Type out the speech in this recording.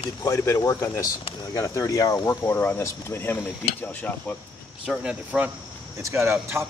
Did quite a bit of work on this. I got a 30-hour work order on this between him and the detail shop, but starting at the front, it's got a top